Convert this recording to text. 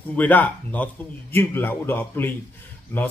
သူဝဲဒၣ် သူယုၢ်ကလာ်အိၣ်ဒီးအပျ့ၤ